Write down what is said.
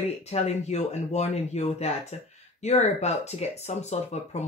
Telling you and warning you that you're about to get some sort of a promotion.